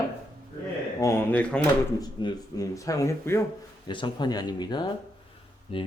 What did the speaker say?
네. 네, 강마루 좀 사용했고요. 네, 장판이 아닙니다. 네.